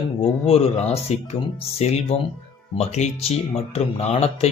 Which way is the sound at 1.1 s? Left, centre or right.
Left.